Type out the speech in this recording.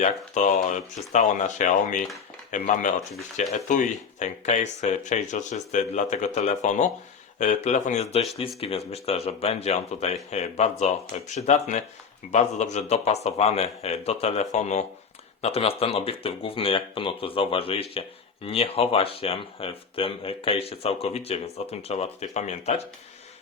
Jak to przystało na Xiaomi, mamy oczywiście etui, ten case przejrzysty dla tego telefonu. Telefon jest dość śliski, więc myślę, że będzie on tutaj bardzo przydatny, bardzo dobrze dopasowany do telefonu. Natomiast ten obiektyw główny, jak pewno tu zauważyliście, nie chowa się w tym case'ie całkowicie, więc o tym trzeba tutaj pamiętać.